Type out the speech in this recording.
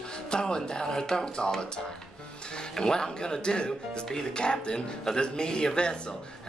throwing down our throats all the time. And what I'm gonna do is be the captain of this media vessel.